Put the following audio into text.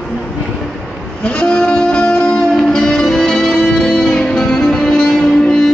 (no speech)